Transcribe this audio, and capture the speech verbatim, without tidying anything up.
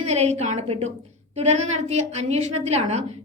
നിലയിൽ കാണപ്പെട്ടു. തുടർന്ന് നടത്തിയ അന്വേഷണത്തിലാണ്.